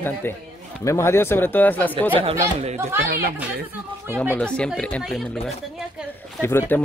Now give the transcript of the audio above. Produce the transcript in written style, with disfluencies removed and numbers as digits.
Amemos a Dios sobre todas las cosas. Después hablamos. Pongámoslo siempre en primer lugar. Disfrutemos.